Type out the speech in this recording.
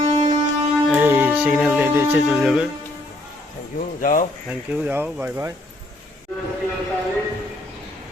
এই সিগন্যাল দিয়ে দিয়েছে, চলে যাবে। Thank you, যাও। Thank you, যাও, বাই বাই।